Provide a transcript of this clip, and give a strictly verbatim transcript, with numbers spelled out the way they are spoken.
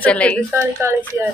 चलेगी। काली काली सी।